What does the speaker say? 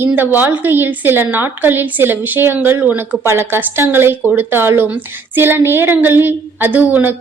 இந்த வாழ்க்கையில் சில நாட்களில் சில விஷயங்கள் உனக்கு பல கஷ்டங்களை கொடுத்தாலும் சில நேரங்களில் அது உனக்கு.